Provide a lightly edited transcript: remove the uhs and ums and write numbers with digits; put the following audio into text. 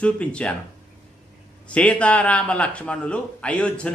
చూపించాను. సీతారామ లక్ష్మణులు అయోధ్య.